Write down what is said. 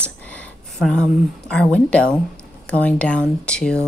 From our window going down to